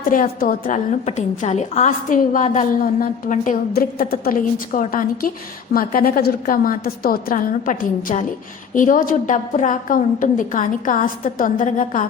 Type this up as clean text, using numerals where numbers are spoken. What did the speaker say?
స్తోత్రాలను పఠించాలి. ఆస్తి వివాదాల్లో ఉన్నటువంటి ఉద్రిక్తత తొలగించుకోవటానికి కనకదుర్గామాత స్తోత్రాలను పఠించాలి. ఈరోజు డబ్బు రాక ఉంటుంది, కానీ కాస్త తొందరగా.